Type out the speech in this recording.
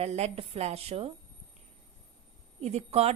LED flash. ఇది card.